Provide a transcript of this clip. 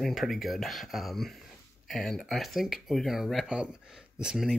Been pretty good. And I think we're going to wrap up this mini